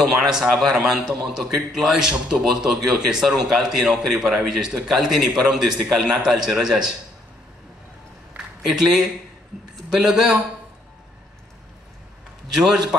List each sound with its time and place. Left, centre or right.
0.0 s a man's voice: centre
8.6 s a man's voice: centre
12.5 s a man's voice: centre